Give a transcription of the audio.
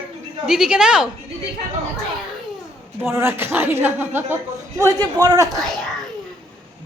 দিদিকে দাও। বড়রা খায় না বলছে, বড়রা।